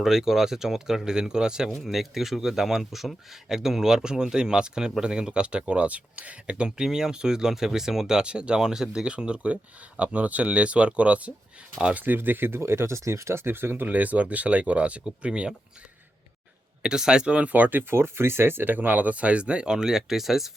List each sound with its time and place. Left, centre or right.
0.0 s speech: centre
9.0 s speech: right
11.9 s speech: right
13.9 s speech: right
16.8 s speech: centre